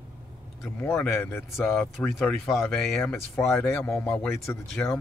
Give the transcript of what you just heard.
Good morning. It's 3:35 a.m. It's Friday. I'm on my way to the gym.